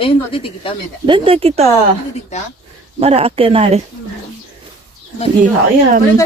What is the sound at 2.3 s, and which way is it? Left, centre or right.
Speech, left.